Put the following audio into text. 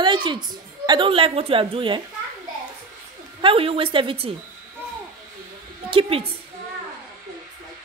Collect it. I don't like what you are doing. Eh? How will you waste everything? Keep it.